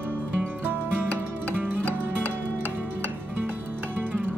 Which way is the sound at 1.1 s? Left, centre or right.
Centre.